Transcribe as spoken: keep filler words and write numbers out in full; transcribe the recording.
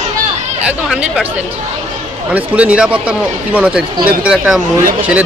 একদম hundred percent. মানে স্কুলের নিরাপত্তা ম- কি মনে হচ্ছে, স্কুলের ভিতরে একটা মহি- ছেলে?